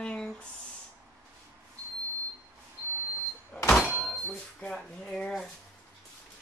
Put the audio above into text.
Things we've got here.